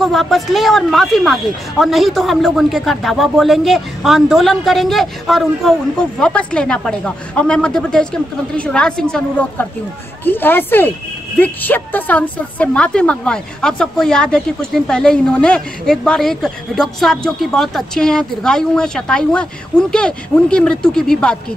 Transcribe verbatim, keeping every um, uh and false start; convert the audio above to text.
वापस लें और माफी मांगे, और नहीं तो हम लोग उनके घर धावा बोलेंगे, आंदोलन करेंगे और उनको उनको वापस लेना पड़ेगा। और मैं मध्य प्रदेश के मुख्यमंत्री शिवराज सिंह से अनुरोध करती हूँ कि ऐसे विक्षिप्त सांसद से माफी मंगवाएं। आप सबको याद है कि कुछ दिन पहले इन्होंने एक बार एक डॉक्टर साहब जो कि बहुत अच्छे हैं, दीर्घायु हैं, शतायु हैं, उनके उनकी मृत्यु की भी बात की।